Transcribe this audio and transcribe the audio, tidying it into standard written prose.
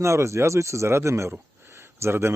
Розв'язується заради миру. Заради.